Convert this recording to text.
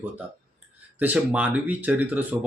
होतात. तसे मानवी चरित्र स्वभाव.